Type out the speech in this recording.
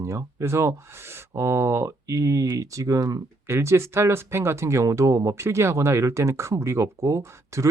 그래서 이 지금 LG의 스타일러스 펜 같은 경우도 뭐 필기하거나 이럴 때는 큰 무리가 없고.